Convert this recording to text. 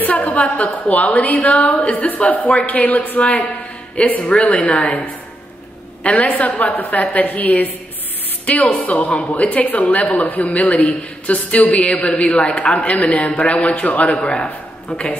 Talk about the quality though. Is this what 4K looks like? It's really nice. And let's talk about the fact that he is still so humble. It takes a level of humility to still be able to be like, I'm Eminem, but I want your autograph. Okay,